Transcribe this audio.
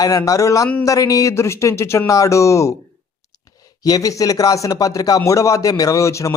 ఆయన నరులందరినీ దృష్టించుచున్నాడు. ఎఫెసీయులకు రాసిన పత్రిక 3వ అధ్యాయం 20 వచనం.